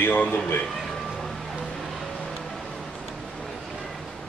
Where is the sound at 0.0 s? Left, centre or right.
Left.